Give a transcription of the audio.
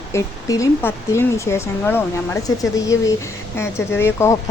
എട്ടിലും പത്തിലും വിശേഷങ്ങളും നമ്മുടെ ചെറിയ ചെറിയ ചെറിയ.